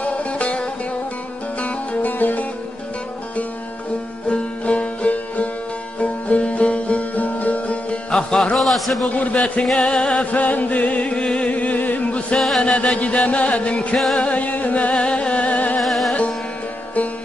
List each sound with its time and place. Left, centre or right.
0.0 s music: left
1.6 s music: left
4.3 s music: left
8.1 s music: centre
8.5 s a sound: centre
9.1 s music: left
12.4 s chant: centre
12.6 s music: left
15.0 s music: left
15.8 s music: centre